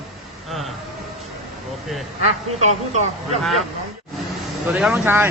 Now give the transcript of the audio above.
โอเคอ่ะสู้ต่อสู้ต่อเยี่ยมเยี่ยมน้อง สวัสดีครับน้องชาย